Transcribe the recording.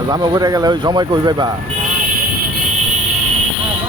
জামে করে গেলে ওই সময় কই পাইবা?